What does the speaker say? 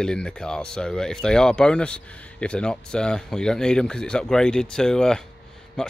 In the car. So if they are, bonus. If they're not, well, you don't need them because it's upgraded to much.